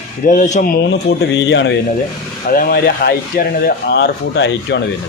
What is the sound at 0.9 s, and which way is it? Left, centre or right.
Speech, left.